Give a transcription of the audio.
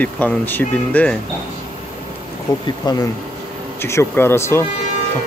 파는 집인데 커피 파는 직접 갈아서.